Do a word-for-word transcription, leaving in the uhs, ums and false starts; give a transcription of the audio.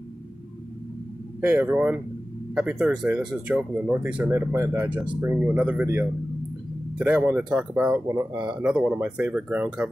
Hey everyone, happy Thursday. This is Joe from the Northeastern Native Plant Digest, bringing you another video. Today I wanted to talk about one, uh, another one of my favorite ground covers.